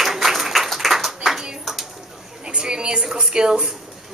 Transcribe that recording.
Thank you. Thanks for your musical skills.